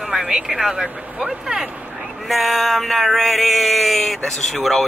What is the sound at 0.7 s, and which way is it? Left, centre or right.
Speech, right.